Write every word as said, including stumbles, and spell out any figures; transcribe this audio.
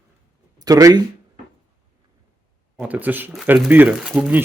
Три. Це ж Erdbeere, клубничка.